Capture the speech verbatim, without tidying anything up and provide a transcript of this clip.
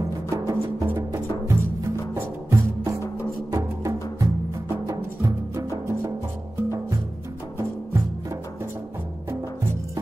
(no speech)